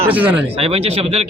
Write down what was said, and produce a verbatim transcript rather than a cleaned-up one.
प्रशासनाने. साहेबांच्या शब्दाला.